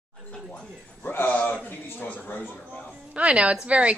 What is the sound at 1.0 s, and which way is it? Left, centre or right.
A man's voice, left.